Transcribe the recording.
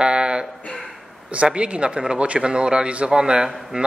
Zabiegi na tym robocie będą realizowane